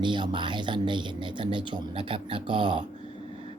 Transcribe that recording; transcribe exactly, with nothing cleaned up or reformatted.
นี้เอามาให้ท่านได้เห็นให้ท่านได้ชมนะครับแล้วก็